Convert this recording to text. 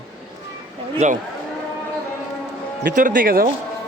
যাও, ভিতরের দিকে যাও।